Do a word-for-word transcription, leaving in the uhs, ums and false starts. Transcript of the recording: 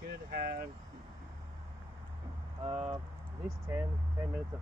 Should have uh, at least ten, ten minutes of.